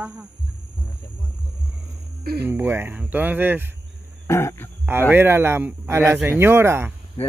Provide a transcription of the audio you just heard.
Bueno, entonces, a ver a la señora.